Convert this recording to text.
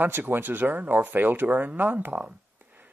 Consequences earn or fail to earn non-POM.